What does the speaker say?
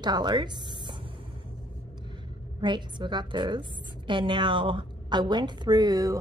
Right, so we got those. And now I went through